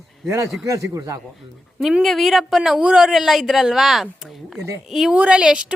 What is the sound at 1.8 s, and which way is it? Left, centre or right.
Speech, centre.